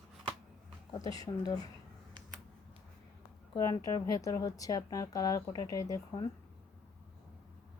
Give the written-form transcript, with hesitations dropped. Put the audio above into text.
কত সুন্দর। কোরআনটার ভেতর হচ্ছে আপনার কালার কোটাটাই দেখুন।